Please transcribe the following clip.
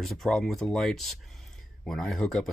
There's a problem with the lights. When I hook up a